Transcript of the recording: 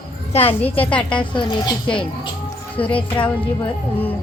चांदीच्या ताटात सोन्याची चैन, सुरेश रावजी.